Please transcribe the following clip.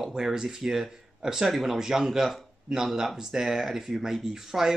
Whereas if you're, certainly when I was younger, none of that was there. And if you may be frail,